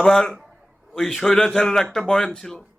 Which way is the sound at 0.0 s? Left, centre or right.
Centre.